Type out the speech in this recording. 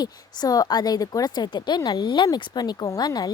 So அதை இது கூட சேர்த்துட்டு நல்லா மிக்ஸ் பண்ணிக்கோங்க. நல்லா.